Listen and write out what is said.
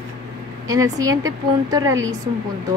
En el siguiente punto realizo un punto